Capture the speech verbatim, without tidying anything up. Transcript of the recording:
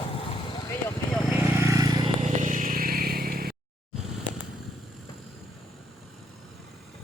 Okay, okay, okay.